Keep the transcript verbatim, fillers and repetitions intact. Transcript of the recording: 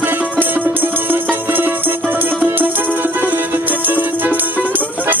(no speech)